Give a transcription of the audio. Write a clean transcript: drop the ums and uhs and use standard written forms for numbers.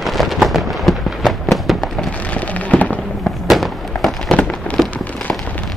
Nothing is.